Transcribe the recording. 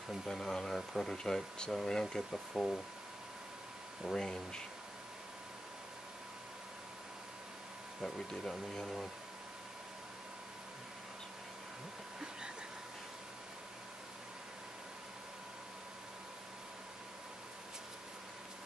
Than on our prototype, so we don't get the full range that we did on the other one.